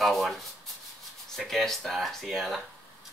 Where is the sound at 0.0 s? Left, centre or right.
Centre.